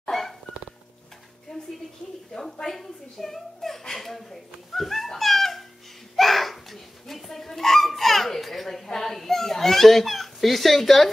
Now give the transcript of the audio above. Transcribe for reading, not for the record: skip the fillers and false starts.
Come see the kitty. Don't bite me, Sushi. You're going crazy. Stop. It's like when he gets excited or like happy. You saying? Are you saying Dad?